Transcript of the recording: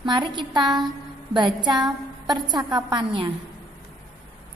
Mari kita baca percakapannya.